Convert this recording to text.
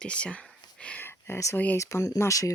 Своєю нашою.